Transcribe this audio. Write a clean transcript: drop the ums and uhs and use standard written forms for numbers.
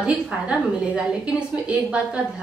अधिक फायदा मिलेगा। लेकिन इसमें एक बात का ध्यान